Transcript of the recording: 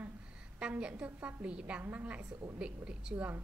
Tăng nhận thức pháp lý đáng mang lại sự ổn định của thị trường.